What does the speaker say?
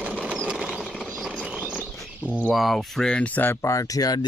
Wow friends, I parked here.